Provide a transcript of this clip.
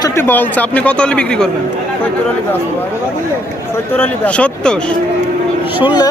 65 বলছে, আপনি কত হলে বিক্রি করবেন? 70। শুনলে।